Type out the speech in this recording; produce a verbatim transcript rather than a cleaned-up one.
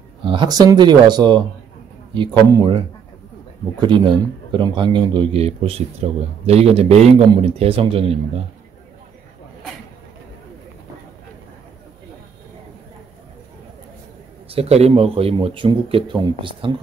아, 학생들이 와서 이 건물 뭐 그리는 그런 광경도 이게 볼 수 있더라고요. 여기가 이제 메인 건물인 대성전입니다. 색깔이 뭐 거의 뭐 중국 계통 비슷한 것.